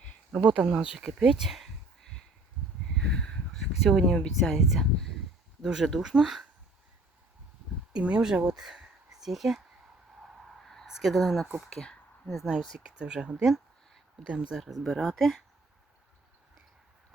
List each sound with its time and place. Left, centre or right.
0.3 s speech: right
0.6 s speech: centre
2.9 s a sound: centre
4.4 s speech: centre
5.6 s speech: centre
7.9 s speech: centre
10.8 s speech: centre
11.7 s a sound: centre
13.0 s speech: centre
14.6 s speech: centre